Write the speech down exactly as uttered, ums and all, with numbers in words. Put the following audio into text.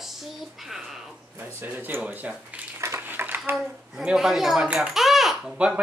吸盘。来，谁的借我一下？好，你没有把你的换掉。哎，我不。